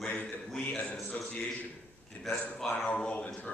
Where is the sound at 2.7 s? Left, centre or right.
Centre.